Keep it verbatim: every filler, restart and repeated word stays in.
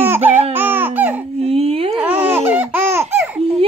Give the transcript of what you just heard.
Bye. Yeah.